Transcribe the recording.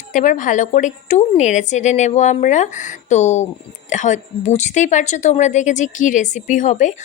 এবার ভালো করে একটু নেড়ে চেড়ে নেব আমরা। তো বুঝতেই পারছো তোমরা দেখে যে কী রেসিপি হবে।